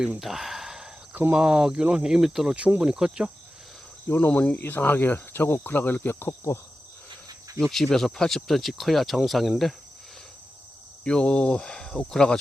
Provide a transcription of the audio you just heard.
입니다. 금화규는 2m로 충분히 컸죠. 요 놈은 이상하게 저 오크라가 이렇게 컸고 60에서 80cm 커야 정상인데 요 오크라가.